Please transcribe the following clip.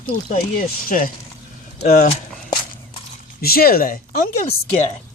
Tutaj jeszcze ziele angielskie.